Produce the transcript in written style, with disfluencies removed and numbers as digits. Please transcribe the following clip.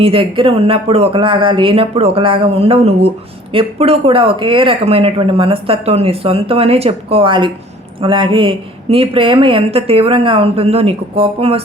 నీ దగ్గర ఉన్నప్పుడు ఒకలాగా, లేనప్పుడు ఒకలాగా ఉండవు నువ్వు. ఎప్పుడూ కూడా ఒకే రకమైనటువంటి మనస్తత్వం నీ సొంతమనే చెప్పుకోవాలి. అలాగే నీ ప్రేమ ఎంత తీవ్రంగా ఉంటుందో నీకు కోపం.